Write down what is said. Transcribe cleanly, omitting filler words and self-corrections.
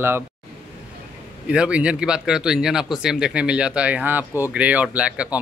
इधर इंजन की बात करें तो इंजन आपको सेम देखने मिल जाता है। यहाँ आपको ग्रे और ब्लैक का।